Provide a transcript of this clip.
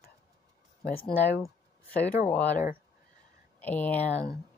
with no food or water, and